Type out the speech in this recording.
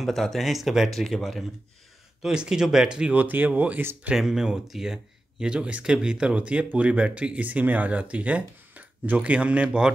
बताते हैं इसके बैटरी के बारे में। तो इसकी जो बैटरी होती है वो इस फ्रेम में होती है, ये जो इसके भीतर होती है पूरी बैटरी इसी में आ जाती है, जो कि हमने बहुत।